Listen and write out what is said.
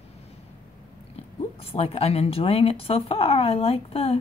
It looks like I'm enjoying it so far. I like the